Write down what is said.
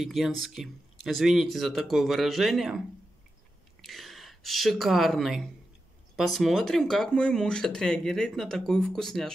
Офигенский. Извините за такое выражение. Шикарный. Посмотрим, как мой муж отреагирует на такую вкусняшку.